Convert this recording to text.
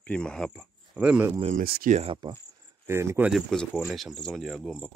Pima hapa. Nadhani mmesikia hapa. Nilikuwa najaribu kuweza kuonesha mtazamaji wa Gomba.